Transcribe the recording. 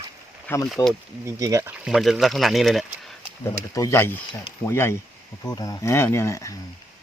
ถ้ามันโตจริงๆอ่ะมันจะลักษณะนี้เลยเนี่ย แต่มันจะตัวใหญ่ หัวใหญ่ พูดนะ เนี่ยแหละ อืม